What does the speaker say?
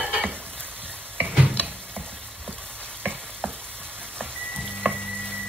(no speech)